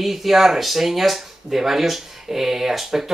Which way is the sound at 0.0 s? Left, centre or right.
Centre.